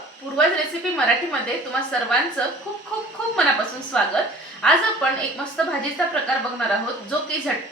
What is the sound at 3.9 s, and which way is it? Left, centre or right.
Speech, centre.